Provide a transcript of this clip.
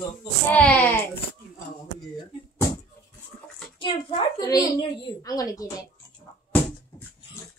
Hey. Oh, yeah. Can probably put me near you. I'm gonna get it.